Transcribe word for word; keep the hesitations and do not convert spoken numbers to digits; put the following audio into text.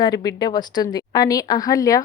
గారి బిడ్డ వస్తుంది అని అహల్య.